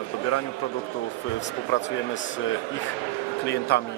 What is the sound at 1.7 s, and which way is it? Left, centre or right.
Speech, centre.